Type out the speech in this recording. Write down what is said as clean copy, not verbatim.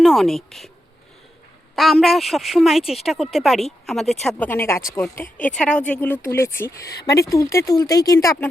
অনেক। তা আমরা সবসময় চেষ্টা করতে পারি আমাদের ছাদ বাগানে গাছ করতে। এছাড়াও যেগুলো তুলেছি, মানে তুলতে তুলতেই কিন্তু আপনাদের।